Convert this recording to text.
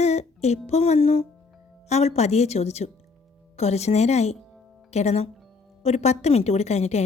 എപ്പോ വന്നു? അവൾ പതിയെ ചോദിച്ചു. കുറച്ചു നേരമായി. കിടന്നോ, ഒരു 10 മിനിറ്റ് കൂടി കഴിഞ്ഞിട്ട്.